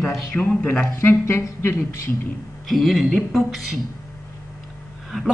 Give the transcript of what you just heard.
De la synthèse de l'hepcidine, qui est l'époxy.